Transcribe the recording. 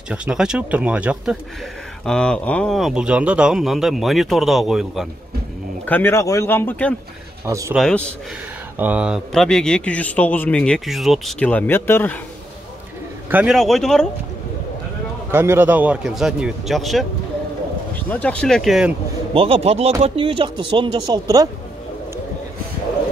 Жакшынакай чыгыптыр, мага жакты. Бул жагында дагы мындай монитор дагы коюлган. Камера коюлган бекен? Азыр сурайбыз. Пробеги 209 230 километр. Камера койдуңарбы? Камера дагы бар экен, задний вид жакшы. Машина жакшы эле экен. Мага подлокотниги жакты, сонун жасалыптыр, а.